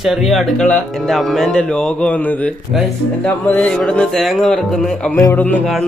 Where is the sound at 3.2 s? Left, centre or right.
Left.